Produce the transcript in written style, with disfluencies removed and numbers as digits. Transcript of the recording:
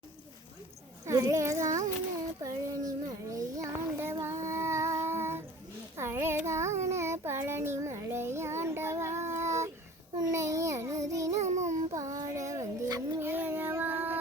அழகான பழனி மலையாண்டவா, அழகான பழனி மலையாண்டவா, உன்னை அனுதினமும் பாட வந்தேன் வேலவா.